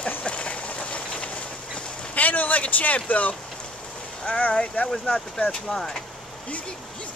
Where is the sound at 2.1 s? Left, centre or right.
Left.